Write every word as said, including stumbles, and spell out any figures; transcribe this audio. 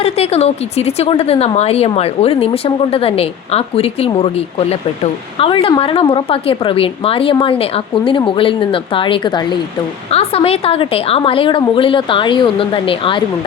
ത്തേക്ക് നോക്കി ചിരിച്ചുകൊണ്ട് നിന്ന മാരിയമ്മാൾ ഒരു നിമിഷം കൊണ്ട് തന്നെ ആ കുരുക്കിൽ മുറുകി കൊല്ലപ്പെട്ടു. അവളുടെ മരണം ഉറപ്പാക്കിയ പ്രവീൺ മാരിയമ്മാളിനെ ആ കുന്നിന് മുകളിൽ നിന്നും താഴേക്ക് തള്ളിയിട്ടു. ആ സമയത്താകട്ടെ ആ മലയുടെ മുകളിലോ താഴെയോ ഒന്നും തന്നെ ആരുമുണ്ടാ.